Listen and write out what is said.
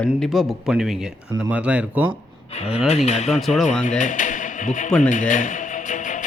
கண்டிப்பாக புக் பண்ணுவீங்க. அந்த மாதிரி தான் இருக்கும். அதனால் நீங்கள் அட்வான்ஸோடு வாங்க, புக் பண்ணுங்கள்.